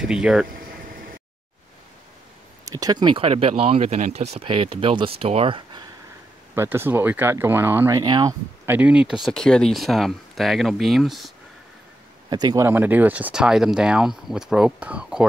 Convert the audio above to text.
To the yurt. It took me quite a bit longer than anticipated to build this door, but this is what we've got going on right now. I do need to secure these diagonal beams. I think what I'm going to do is just tie them down with rope,